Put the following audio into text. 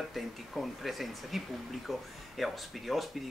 Attenti con presenza di pubblico e ospiti. Ospiti.